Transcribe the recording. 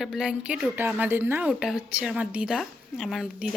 Blanket, ওটা আমাদের না, ওটা হচ্ছে আমার দিদা।